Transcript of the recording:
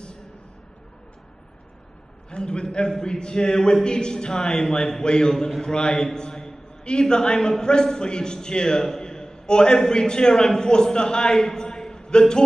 And with every tear, with each time I've wailed and cried, either I'm oppressed for each tear, or every tear I'm forced to hide. The